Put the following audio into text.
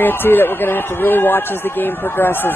Too, that we're going to have to really watch as the game progresses.